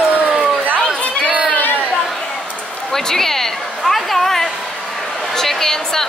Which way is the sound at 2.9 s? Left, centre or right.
Centre.